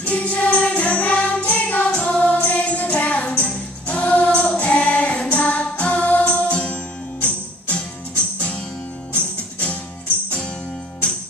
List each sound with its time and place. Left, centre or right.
0.0 s jingle bell: left
7.6 s music: left